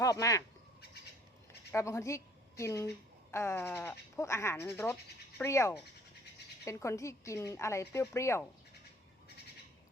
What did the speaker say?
อบมาก เราเป็นคนที่กิน พวกอาหารรสเปรี้ยว เป็นคนที่กินอะไรเปรี้ยวๆ